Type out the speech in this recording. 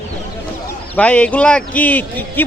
ভাই, এগুলা কি কি কি?